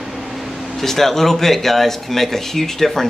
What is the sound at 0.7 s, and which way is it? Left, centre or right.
Speech, centre.